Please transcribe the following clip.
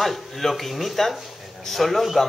Lo que imitan son los